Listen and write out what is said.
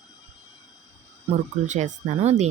మురుకులు చేస్తున్నాను.